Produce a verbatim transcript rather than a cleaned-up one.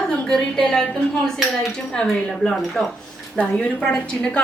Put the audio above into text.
നമുക്ക് റീറ്റെയിൽ ആയിട്ടും ഹോൾസെയിൽ ആയിട്ടും അവൈലബിൾ ആണ് കേട്ടോ. ദാ ഈ ഒരു പ്രൊഡക്റ്റിന്റെ.